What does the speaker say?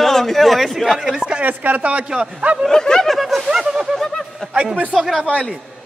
Não, esse cara tava aqui, ó. Aí começou a gravar ali.